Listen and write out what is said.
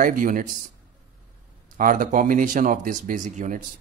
Derived units are the combination of these basic units.